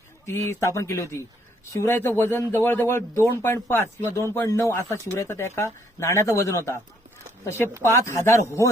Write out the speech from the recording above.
ती स्थापन केली होती. शिवरायाचं वजन जवळजवळ 2.5 किंवा 2.9 असा शिवरायाचा त्या एका नाण्याचं वजन होता. तसे 5000 होन.